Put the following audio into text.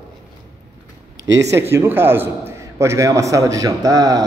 Esse aqui, no caso, pode ganhar uma sala de jantar,